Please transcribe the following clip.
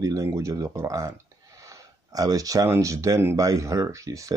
The language of the Quran. I was challenged then by her. She said,